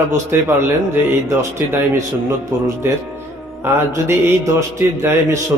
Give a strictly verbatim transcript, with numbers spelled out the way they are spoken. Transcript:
বুঝতেই পারলেন যে এই দশটি দায়মি সুন্নত পুরুষদের। আর যদি এই দশটি দায়মি।